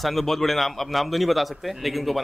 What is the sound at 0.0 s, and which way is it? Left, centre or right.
Speech, centre.